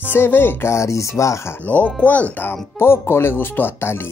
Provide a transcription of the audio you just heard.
Se ve cabizbaja, lo cual tampoco le gustó a Thalía.